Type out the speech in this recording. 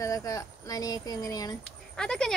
അതൊക്കെ നനയൊക്കെ എങ്ങനെയാണ്? അതൊക്കെ?